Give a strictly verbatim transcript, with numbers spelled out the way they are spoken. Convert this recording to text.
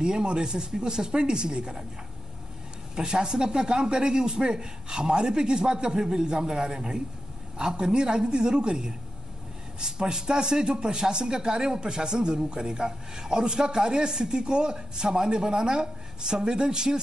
D M और S S P को suspend इसीलिए करा गया। प्रशासन अपना काम करेगी, उसमें हमारे पे किस बात का फिर इल्जाम लगा रहे हैं भाई? आप करनी है राजनीति जरूर करिए, स्पष्टता से जो प्रशासन का कार्य है वो प्रशासन जरूर करेगा और उसका कार्य स्थिति को सामान्य बनाना, संवेदनशील।